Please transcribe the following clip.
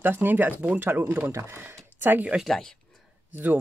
Das nehmen wir als Bodenteil unten drunter. Zeige ich euch gleich. So,